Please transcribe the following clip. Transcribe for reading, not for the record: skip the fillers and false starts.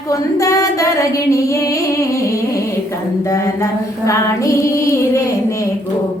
ಕುಂದದರಗಿಣಿಯೇ ಕಂದನ ಕಾಣೀರೇನೆ.